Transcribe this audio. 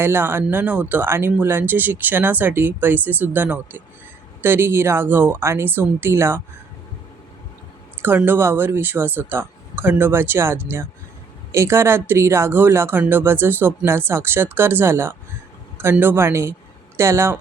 खायला अन्न नव्हतं आणि मुलांच्या शिक्षणासाठी पैसेसुद्धा नव्हते. तरीही राघव आणि सुमतीला खंडोबावर विश्वास होता. खंडोबाची आज्ञा. एका रात्री राघवला खंडोबाचा स्वप्नात साक्षात्कार झाला. खंडोबाने त्याला.